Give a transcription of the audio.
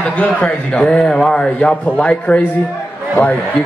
The good crazy though. Damn, all right, y'all polite crazy? Like, you.